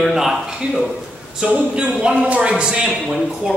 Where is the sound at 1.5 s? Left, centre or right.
Centre.